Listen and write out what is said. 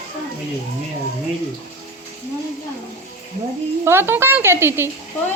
તો તું કામ કહેતી હતી?